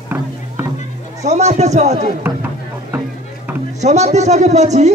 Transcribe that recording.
समात्दैछ हजुर। समातिसकेपछि।